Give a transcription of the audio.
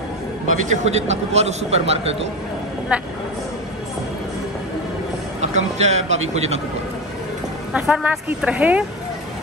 Baví tě chodit nakupovat do supermarketu? Ne. A kam tě baví chodit nakupovat? Na farmářský trhy.